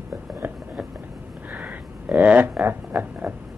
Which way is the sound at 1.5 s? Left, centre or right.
Right.